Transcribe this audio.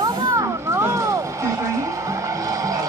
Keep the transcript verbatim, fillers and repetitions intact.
No.